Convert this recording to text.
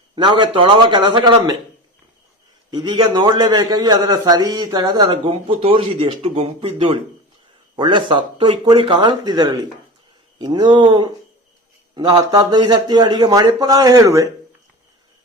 ನಮಗೆ ತೊಳವ ಕೆಲಸ ಕಡಿಮೆ. ಇದೀಗ ನೋಡಲೇಬೇಕಾಗಿ ಅದರ ಸರಿ ತಗದು ಅದರ ಗುಂಪು ತೋರಿಸಿದೆ, ಎಷ್ಟು ಗುಂಪಿದ್ದೋಳಿ ಒಳ್ಳೆ ಸತ್ತು ಇಕ್ಕೋಳಿ ಕಾಣ್ತಿದರಲ್ಲಿ. ಇನ್ನೂ ಒಂದು 10-15 ಸರ್ತಿ ಅಡಿಗೆ ಮಾಡಿಪ್ಪ ನಾನು ಹೇಳುವೆ.